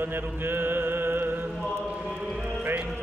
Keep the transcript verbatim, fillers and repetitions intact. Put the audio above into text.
Ne rugăm. Pentru